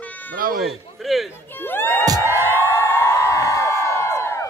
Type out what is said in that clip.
Bravo. Tres.